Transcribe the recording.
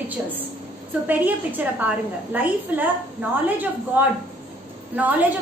Pictures. So பெரிய பிக்சரை பாருங்க. லைஃப்ல knowledge of God, knowledge.